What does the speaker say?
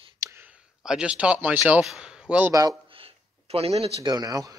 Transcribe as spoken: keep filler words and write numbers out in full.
I just taught myself, well, about twenty minutes ago now.